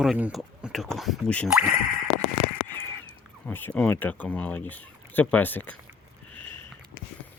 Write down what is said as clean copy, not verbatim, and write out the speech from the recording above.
Аккуратненько, отаку бусинку. Ось, отаку, молодець. Це песик.